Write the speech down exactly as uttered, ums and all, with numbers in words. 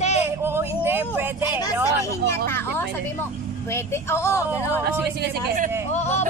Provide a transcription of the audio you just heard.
Oo, hindi, pwede. Diba sabihin niya tao, sabi mo, pwede. Oo, gano'n. Ah, sige, sige, sige. Oo,